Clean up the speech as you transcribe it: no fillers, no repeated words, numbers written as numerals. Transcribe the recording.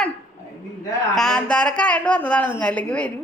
കാന്താരൊക്കെ ആയോണ്ട് വന്നതാണ് നിങ്ങൾ, അല്ലെങ്കിൽ വരും.